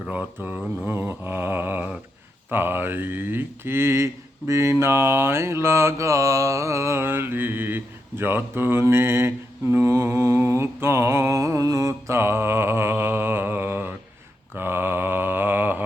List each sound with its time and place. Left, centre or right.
0.1 s a sound: right
2.5 s speech: right
14.5 s mantra: right